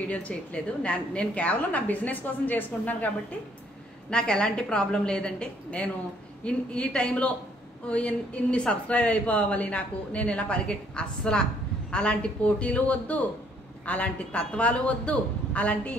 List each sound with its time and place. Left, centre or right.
0.1 s a woman's voice: centre
4.1 s a woman's voice: centre